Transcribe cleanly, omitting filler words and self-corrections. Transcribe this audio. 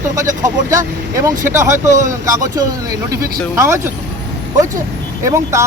কাছে খবর যায় এবং সেটা হয়তো কাগজে নোটিফিকেশন হয়েছে তো হয়েছে এবং।